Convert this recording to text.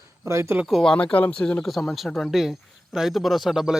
రైతులకు వానాకాలం సీజన్కు సంబంధించినటువంటి రైతు భరోసా డబ్బులు.